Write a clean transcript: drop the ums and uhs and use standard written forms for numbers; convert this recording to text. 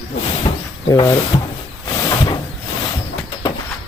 এবার।